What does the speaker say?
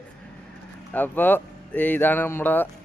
അപ്പോൾ ഇതാണ് നമ്മുടെ.